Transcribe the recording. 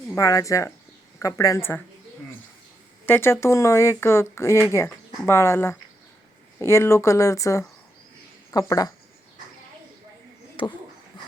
बाळाच्या कपड्यांचा, त्याच्यातून एक हे घ्या बाळाला येल्लो कलरचं कपडा तो.